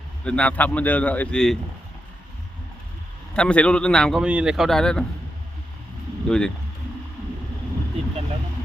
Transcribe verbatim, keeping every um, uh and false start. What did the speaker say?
เดินน้ำทับเหมือนเดิมครับ FC ถ้าไม่เสร็จรถน้ำก็ไม่มีอะไรเข้าได้แล้วนะ ดูดิ ติดกันแล้วนะ